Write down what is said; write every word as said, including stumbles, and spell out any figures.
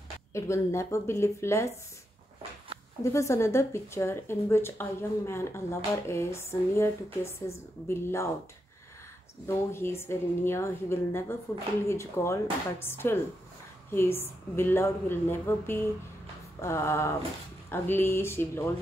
It will never be leafless. There was another picture in which a young man, a lover, is near to kiss his beloved. Though he is very near, he will never fulfill his goal, but still his beloved will never be uh, ugly. She will always.